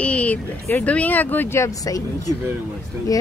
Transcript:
You're doing a good job, Said. Thank you very much. Thank you.